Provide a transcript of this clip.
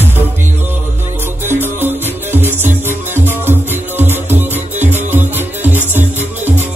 पीलो लुगड़ो English ठुमको, पीलो लुगड़ो English ठुमको।